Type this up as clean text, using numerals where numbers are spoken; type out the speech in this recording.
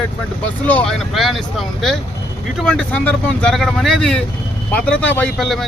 బస్సులో ఆయన ప్రయాణిస్తూ ఉంటే ఇటువంటి సందర్భం జరగడం అనేది భద్రతా వైఫల్యమే.